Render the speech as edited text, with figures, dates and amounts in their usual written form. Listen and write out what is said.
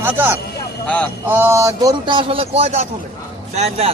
হাজার। হ্যাঁ। গরুটা আসলে কয় দাঁত হবে? 4 দাঁত।